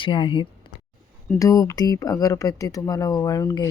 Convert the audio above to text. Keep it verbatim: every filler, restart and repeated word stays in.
आहेत. धूप, दीप, अगरबत्ती तुम्हाला ओवाळून घ्यायची.